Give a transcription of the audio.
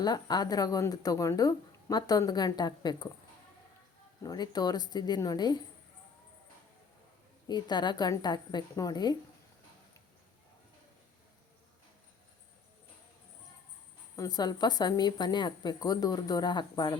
ಅದ್ರಾಗೊಂದು ತೊಗೊಂಡು ಮತ್ತೊಂದು ಗಂಟು ಹಾಕಬೇಕು ನೋಡಿ. ತೋರಿಸ್ತಿದ್ದೀನಿ ನೋಡಿ, ಈ ಥರ ಗಂಟು ಹಾಕ್ಬೇಕು ನೋಡಿ. ಒಂದು ಸ್ವಲ್ಪ ಸಮೀಪನೇ ಹಾಕಬೇಕು, ದೂರ ದೂರ ಹಾಕಬಾರ್ದು.